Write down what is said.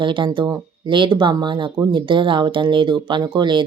అడగటంతో, లేదు బామ్మ, నాకు నిద్ర రావటం లేదు, పనుకోలేదు.